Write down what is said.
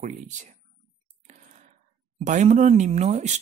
কৰি আহিছে। বায়ুমণ্ডলৰ নিম্ন।